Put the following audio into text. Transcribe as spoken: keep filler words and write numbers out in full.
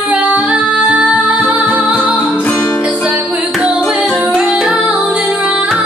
Round. It's like we're going round and round.